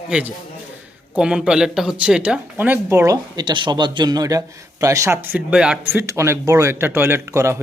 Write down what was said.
এই যে কমন টয়লেটটা হচ্ছে এটা অনেক বড়, এটা সবার জন্য, এটা প্রায় 7 feet by 8 fit, অনেক বড় একটা টয়লেট করা হয়েছে।